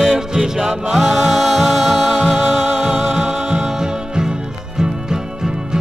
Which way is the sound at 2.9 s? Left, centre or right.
Right.